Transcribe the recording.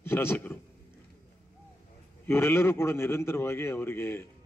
ಶಾಸಕರು, ಇವರೆಲ್ಲರೂ ಕೂಡ ನಿರಂತರವಾಗಿ ಅವರಿಗೆ.